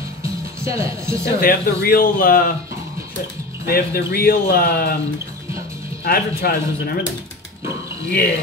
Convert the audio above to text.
Seles to serve. Yeah, they have the real advertisers and everything. Yeah.